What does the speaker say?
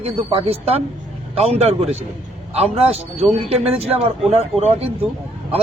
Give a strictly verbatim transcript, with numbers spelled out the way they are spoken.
কিন্তু পাকিস্তান কাউন্টার করেছিল। আমরা জঙ্গিকে মেরেছিলাম আর ওনার ওরা কিন্তু।